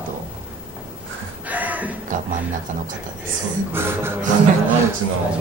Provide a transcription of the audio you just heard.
が真ん中の方です。真ん中はうちの。